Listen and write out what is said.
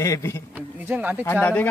నిజంగా అంటే.